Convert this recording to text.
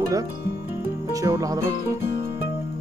ده، اشاور لحضراتكم.